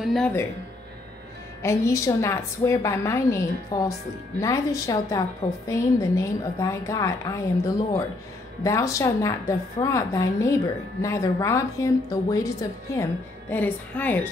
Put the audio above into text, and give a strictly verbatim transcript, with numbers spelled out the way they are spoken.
Another. And ye shall not swear by my name falsely, neither shalt thou profane the name of thy God. I am the Lord. Thou shalt not defraud thy neighbor, neither rob him. The wages of him that is hired.